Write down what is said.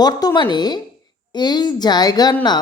বর্তমানে এই জায়গার নাম।